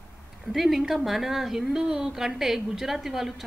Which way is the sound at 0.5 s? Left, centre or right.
Centre.